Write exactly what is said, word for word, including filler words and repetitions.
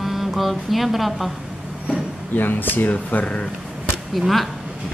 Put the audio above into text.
Goldnya berapa? Yang silver lima.